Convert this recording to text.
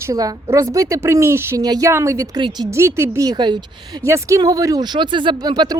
Розбите приміщення, ями відкриті, діти бігають. Я з ким говорю, що це за патруль?